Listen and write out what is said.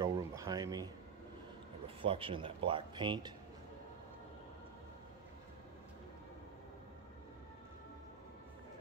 Showroom behind me, the reflection in that black paint.